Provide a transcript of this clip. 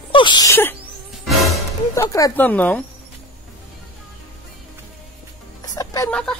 Oxê! Não tô acreditando não. Essa pé de macaxeira.